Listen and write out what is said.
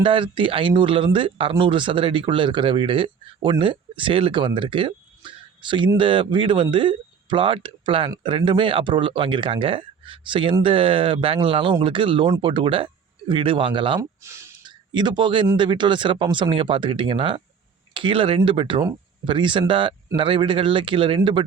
2500லேருந்து 600 சதுர அடிக்குள்ளே இருக்கிற வீடு ஒன்று சேலுக்கு வந்திருக்கு. ஸோ இந்த வீடு வந்து பிளாட் பிளான் ரெண்டுமே அப்ரூவல் வாங்கியிருக்காங்க. ஸோ எந்த பேங்க்லனாலும் உங்களுக்கு லோன் போட்டு கூட வீடு வாங்கலாம். இது போக இந்த வீட்டோட சிறப்பம்சம் நீங்கள் பார்த்துக்கிட்டிங்கன்னா, கீழே ரெண்டு பெட்ரூம். இப்போ ரீசெண்டாக நிறைய வீடுகளில் கீழே ரெண்டு பெட்ரூம்.